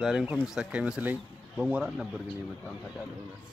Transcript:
ዛሬ እንኳን የሚሳካ ይመስለኝ በሞራል ነበር ግን የመጣን ታውቃለህ።